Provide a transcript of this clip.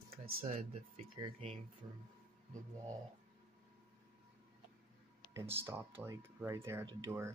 Like I said, the figure came from the wall and stopped like right there at the door.